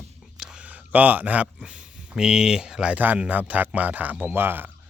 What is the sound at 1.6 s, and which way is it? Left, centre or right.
Speech, centre.